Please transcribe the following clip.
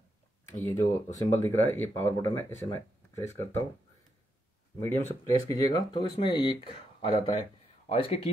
ये जो सिंबल दिख रहा है ये पावर बटन है, इसे मैं प्रेस करता हूँ, मीडियम से प्रेस कीजिएगा तो इसमें एक आ जाता है। और इसके की।